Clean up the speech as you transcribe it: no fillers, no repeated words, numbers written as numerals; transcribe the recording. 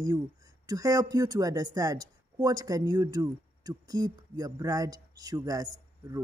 You to help you to understand what can you do to keep your blood sugars low.